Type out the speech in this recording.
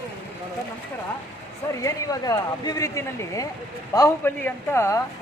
Sir ನಮಸ್ಕಾರ sir. ಏನು ಇವಾಗ ಅಭಿವೃದ್ಧಿನಲ್ಲಿ ಬಾಹುಬಲಿ ಅಂತ.